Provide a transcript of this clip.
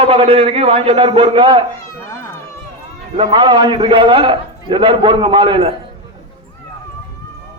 கடையில் இருக்கு, வாங்கி எல்லாரும் போடுங்க. இல்ல மாலை வாங்கிட்டு இருக்காங்க, எல்லாரும் போடுங்க மாலையில.